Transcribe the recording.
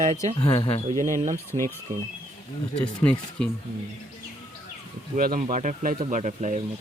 আছে। হ্যাঁ হ্যাঁ। ওই জন্য এর নাম স্নেক স্কিন। আচ্ছা, স্নেক স্কিন। পুরো একদম বাটারফ্লাই, তো বাটারফ্লাই এর মতো।